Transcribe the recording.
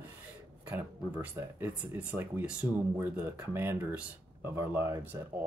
Kind of reverse that. It's like we assume we're the commanders of our lives at all.